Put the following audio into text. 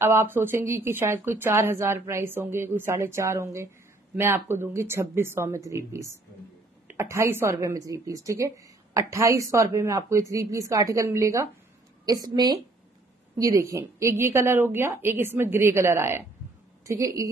अब आप सोचेंगी कि शायद कोई 4000 प्राइस होंगे, कोई 4.5 होंगे, मैं आपको दूंगी 2600 में 3 पीस, 2800 रुपए में 3 पीस। ठीक है, 2800 रुपए में आपको ये 3 पीस का आर्टिकल मिलेगा। इसमें ये देखें, एक ये कलर हो गया, एक इसमें ग्रे कलर आया है, ठीक है।